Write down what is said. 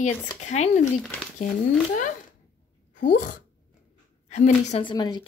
Jetzt keine Legende. Huch. Haben wir nicht sonst immer eine